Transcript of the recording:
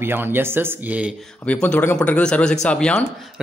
Abhiyan SSA. அப்போ எப்போ தொடங்கப்பட்டிருக்குது சர்வ சிக்ஷா அபியான்?